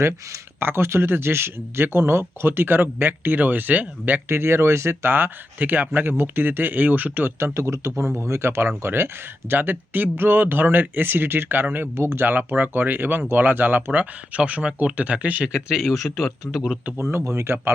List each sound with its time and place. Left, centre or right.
0.6 s speech: right
4.3 s speech: right
7.3 s a man's voice: right
12.3 s speech: right
15.7 s a man's voice: centre
17.0 s a man's voice: right